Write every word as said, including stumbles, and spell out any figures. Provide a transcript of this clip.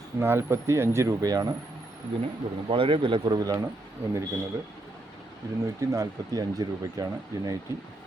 നാൽപ്പത്തി അഞ്ച് രൂപയാണ് ഇതിന് വരുന്നത്. വളരെ വിലക്കുറവിലാണ് വന്നിരിക്കുന്നത്. ഇരുന്നൂറ്റി നാൽപ്പത്തി അഞ്ച് രൂപയ്ക്കാണ് ഈ നൈറ്റി.